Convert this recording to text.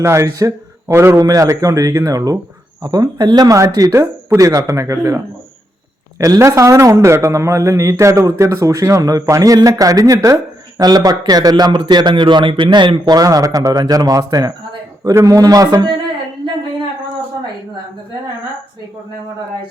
എല്ലാം അഴിച്ച് ഓരോ റൂമിൽ അലക്കിക്കൊണ്ടിരിക്കുന്നേ ഉള്ളൂ. അപ്പം എല്ലാം മാറ്റിയിട്ട് പുതിയ കർട്ടനൊക്കെ എടുത്തിടാം. എല്ലാ സാധനവും ഉണ്ട് കേട്ടോ. നമ്മളെല്ലാം നീറ്റായിട്ട് വൃത്തിയായിട്ട് സൂക്ഷിക്കുന്നുണ്ട്. പണിയെല്ലാം കഴിഞ്ഞിട്ട് നല്ല പക്കയായിട്ട് എല്ലാം വൃത്തിയായിട്ട് അങ്ങ് ഇടുവാണെങ്കിൽ പിന്നെ അതിന് പുറകെ നടക്കണ്ട ഒരു 5-6 മാസത്തേന്. ഒരു 3 മാസം. എല്ലാം ക്ലീൻ ആക്കണമെന്ന് ഓർത്തോണ്ടായിരുന്നത്. അന്നേരത്തേനാണ് ശ്രീകുട്ടനെ കൊണ്ട് ഒരാഴ്ച.